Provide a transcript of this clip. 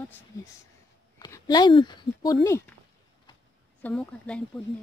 What's this? Lime food ni. Sa muka lime food ni.